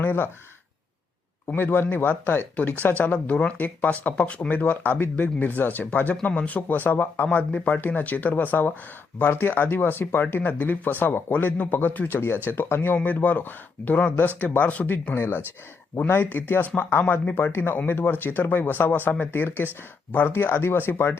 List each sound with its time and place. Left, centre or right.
0.0 s speech: left
1.5 s speech: left
7.3 s speech: left
15.1 s speech: left